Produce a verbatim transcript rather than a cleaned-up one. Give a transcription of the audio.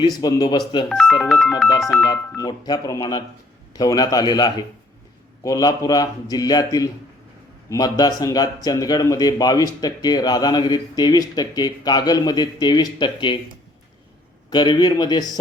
Police बंदोबस्त सर्वच मतदारसंघात मोठ्या प्रमाणात ठेवण्यात आलेला आहे. कोल्हापूर जिल्ह्यातील मतदारसंघात चंदगडमध्ये बावीस टक्के, राधानगरीत तेवीस टक्के, कागलमध्ये तेवीस टक्के, करवीरमध्ये.